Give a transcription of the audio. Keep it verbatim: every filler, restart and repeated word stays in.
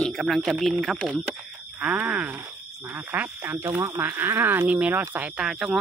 กำลังจะบินครับผม อ่า มาครับ ตามเจ้าเงาะมาอ่านี่ไม่รอดสายตาเจ้าเงาะ